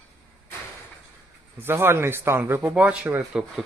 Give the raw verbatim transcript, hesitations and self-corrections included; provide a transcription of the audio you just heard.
Загальний стан ви побачили, тобто.